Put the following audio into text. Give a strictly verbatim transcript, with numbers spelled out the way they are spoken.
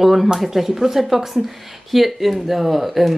Und mache jetzt gleich die Brotzeitboxen hier in der ähm,